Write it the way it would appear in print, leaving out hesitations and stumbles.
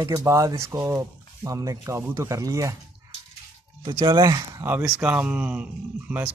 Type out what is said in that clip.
के बाद इसको हमने काबू तो कर लिया है, तो चलें अब इसका मैं।